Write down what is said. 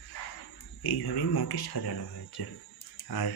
এইভাবেই মাকে সাজানো হয়েছে। আর।